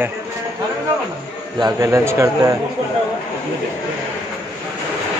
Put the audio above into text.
जाके लंच करते हैं।